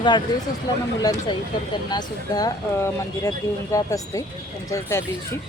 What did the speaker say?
वाढदिवस असला ना मुलांचाही, तर त्यांनासुद्धा मंदिरात घेऊन जात असते त्यांच्या त्या दिवशी.